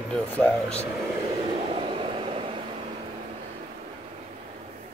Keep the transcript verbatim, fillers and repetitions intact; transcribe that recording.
Do flowers.